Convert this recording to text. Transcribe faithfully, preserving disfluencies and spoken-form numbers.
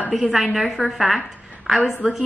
Because I know for a fact I was looking